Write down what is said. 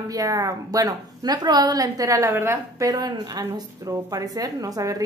Bueno, no he probado la entera, la verdad, pero a nuestro parecer no sabe rica.